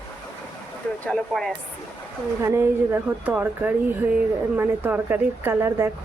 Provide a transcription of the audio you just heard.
তো চলো পরে আসছি। তো এখানে এই যে দেখো তরকারি হয়ে, মানে তরকারির কালার দেখো।